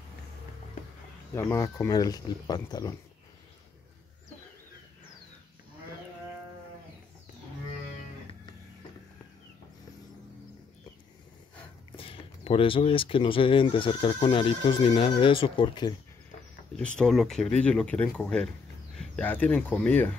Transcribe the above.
Ya me va a comer el pantalón. Por eso es que no se deben de acercar con aritos ni nada de eso, porque ellos todo lo que brille lo quieren coger. Ya tienen comida.